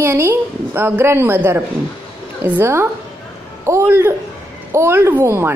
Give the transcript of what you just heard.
Any grandmother is a old old woman.